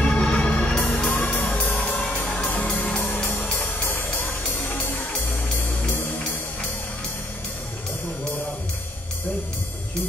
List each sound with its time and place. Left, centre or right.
0.0 s music: left